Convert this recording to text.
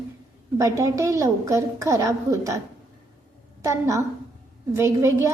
बटाटे लवकर खराब होतात. त्यांना वेगवेगळ्या.